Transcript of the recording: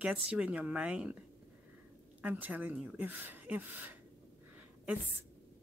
Gets you in your mind, I'm telling you, if it's